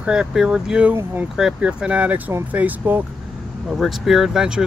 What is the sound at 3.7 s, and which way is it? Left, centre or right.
Speech, centre.